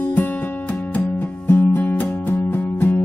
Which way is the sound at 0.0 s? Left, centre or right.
Left.